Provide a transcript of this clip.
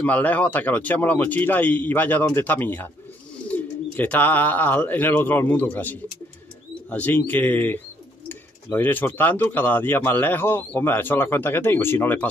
Más lejos hasta que lo echemos la mochila y vaya donde está mi hija, que está en el otro lado del mundo casi. Así que lo iré soltando cada día más lejos. Hombre, esa es la cuenta que tengo. Si no les pasa.